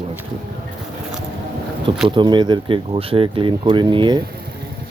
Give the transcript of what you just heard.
আর কি। তো প্রথমে এদেরকে ঘষে ক্লিন করে নিয়ে।